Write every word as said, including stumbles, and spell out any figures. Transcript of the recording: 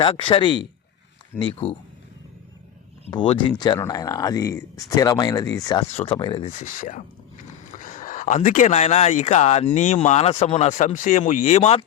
షడాక్షరి నీకు బోధించాను నాయన. అది స్థిరమైనది, శాశ్వతమైనది శిష్య. అందుకే నాయన, ఇక నీ మానసమున సంశయము ఏమాత్రం.